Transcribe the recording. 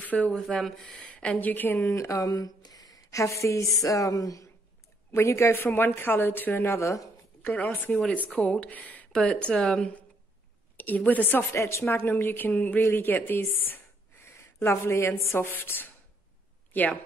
Fill with them, and you can have these, when you go from one color to another, don't ask me what it's called, but with a soft edge magnum you can really get these lovely and soft, yeah.